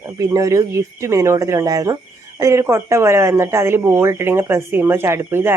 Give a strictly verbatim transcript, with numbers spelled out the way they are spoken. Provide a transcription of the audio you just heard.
പിന്നെ ഒരു ഗിഫ്റ്റും ഇതിനോട്ടത്തിലുണ്ടായിരുന്നു. അതിലൊരു കൊട്ട പോലെ വന്നിട്ട് അതിൽ ബോൾ ഇട്ടിട്ട് ഇങ്ങനെ പ്രസ് ചെയ്യുമ്പോൾ ചാടിപ്പോയി. ഇത്.